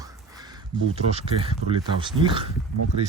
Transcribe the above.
Був трошки, пролітав сніг, мокрий.